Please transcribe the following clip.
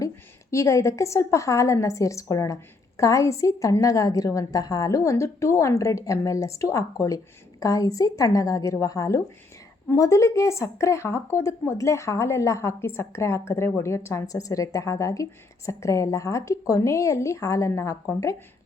ಈಗ ಇದಕ್ಕೆ ಸ್ವಲ್ಪ ಹಾಲನ್ನು ಸೇರಿಸ್ಕೊಳ್ಳೋಣ. ಕಾಯಿಸಿ ತಣ್ಣಗಾಗಿರುವಂಥ ಹಾಲು ಒಂದು 200 ml ಅಷ್ಟು ಹಾಕ್ಕೊಳ್ಳಿ. ಕಾಯಿಸಿ ತಣ್ಣಗಾಗಿರುವ ಹಾಲು. ಮೊದಲಿಗೆ ಸಕ್ಕರೆ ಹಾಕೋದಕ್ಕೆ ಮೊದಲೇ ಹಾಲೆಲ್ಲ ಹಾಕಿ ಸಕ್ಕರೆ ಹಾಕಿದ್ರೆ ಒಡೆಯೋ ಚಾನ್ಸಸ್ ಇರುತ್ತೆ. ಹಾಗಾಗಿ ಸಕ್ಕರೆ ಎಲ್ಲ ಹಾಕಿ ಕೊನೆಯಲ್ಲಿ ಹಾಲನ್ನು ಹಾಕ್ಕೊಂಡ್ರೆ.